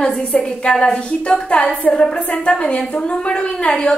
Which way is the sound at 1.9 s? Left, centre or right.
Centre.